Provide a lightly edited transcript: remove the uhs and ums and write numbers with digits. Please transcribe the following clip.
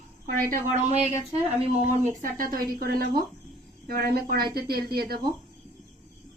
কড়াইটা গরম হয়ে গেছে, আমি মোমোর মিক্সারটা তৈরি করে নেব। এবার আমি কড়াইতে তেল দিয়ে দেব।